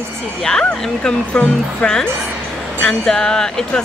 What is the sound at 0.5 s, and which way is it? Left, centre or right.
Speech, centre.